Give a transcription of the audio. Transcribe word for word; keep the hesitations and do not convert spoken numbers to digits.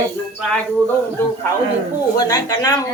อยู่ป่าอยู่ดงอยู่เขาอยู่ภูวันนั้นก็นำ.